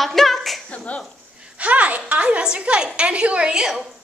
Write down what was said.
Knock, knock. Hello. Hi, I'm Esther Kite, and who are you?